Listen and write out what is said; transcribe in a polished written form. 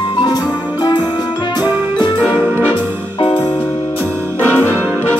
(no speech)